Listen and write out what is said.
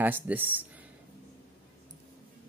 Has this.